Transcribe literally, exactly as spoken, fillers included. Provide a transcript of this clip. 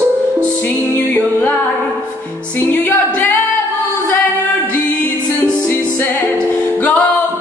She knew your life, she knew your devils and your deeds, and she said, go.